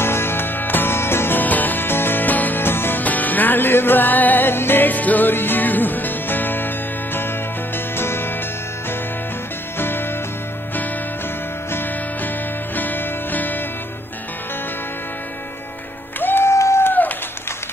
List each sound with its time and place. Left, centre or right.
0.0 s music: left
1.4 s music: left
2.6 s music: left
3.0 s music: left
9.8 s music: left
11.7 s music: left
16.2 s music: left
16.4 s a sound: left
16.8 s a sound: left